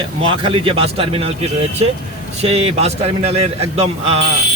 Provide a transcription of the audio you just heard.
মহাখালী যে বাস টার্মিনালটি রয়েছে সেই বাস টার্মিনালের একদম।